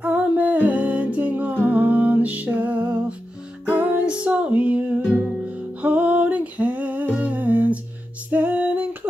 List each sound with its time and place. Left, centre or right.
0.0 s humming: centre
3.6 s music: centre
5.8 s humming: centre
8.3 s music: right